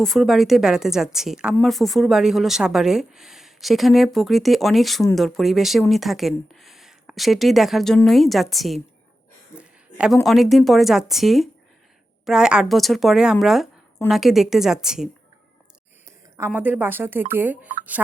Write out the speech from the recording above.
ফুফুর বাড়িতে বেড়াতে যাচ্ছি। আমার ফুফুর বাড়ি হলো সাভারে। সেখানে প্রকৃতি অনেক সুন্দর পরিবেশে উনি থাকেন, সেটি দেখার জন্যই যাচ্ছি এবং অনেক দিন পরে যাচ্ছি, প্রায় 8 বছর পরে আমরা ওনাকে দেখতে যাচ্ছি। আমাদের বাসা থেকে।